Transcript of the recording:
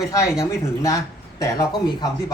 ไม่ใช่ยังไม่ถึงนะ แต่เราก็มีคำที่